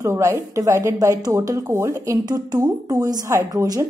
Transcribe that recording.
Chloride divided by total coal into 2, 2 is hydrogen.